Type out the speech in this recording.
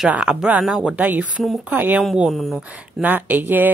Abere a na wɔda yafunu mu koraa yɛnwoo no no, na ɛyɛ.